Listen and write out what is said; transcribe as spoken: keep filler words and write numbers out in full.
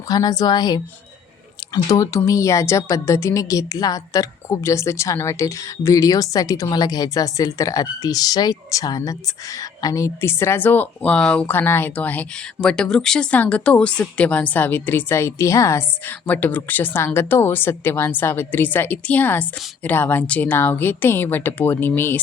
उखाणा जो आहे तो तुम्ही या ज्या पद्धतीने घेतला तर खूप जास्त छान वाटेल. व्हिडिओजसाठी तुम्हाला घ्यायचा असेल तर अतिशय छानच. आणि तिसरा जो उखाणा आहे तो आहे, वटवृक्ष सांगतो सत्यवान सावित्रीचा इतिहास, वटवृक्ष सांगतो सत्यवान सावित्रीचा इतिहास, रावांचे नाव घेते वटपौर्णिमे.